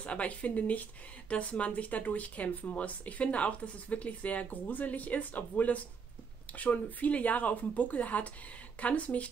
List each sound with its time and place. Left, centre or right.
0.0 s speech: left